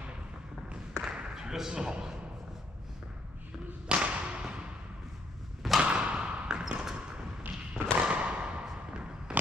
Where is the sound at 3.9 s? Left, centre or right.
Right.